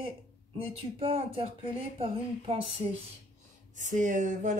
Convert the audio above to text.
N'es-tu pas interpellé par une pensée? C'est voilà.